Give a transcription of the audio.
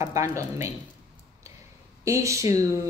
Abandonment. Issue.